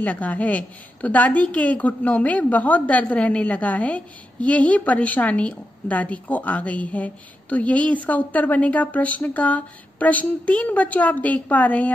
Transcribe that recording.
लगा है। तो दादी के घुटनों में बहुत दर्द रहने लगा है, यही परेशानी दादी को आ गई है। तो यही इसका उत्तर बनेगा प्रश्न का। प्रश्न 3 बच्चों आप देख पा रहे हैं।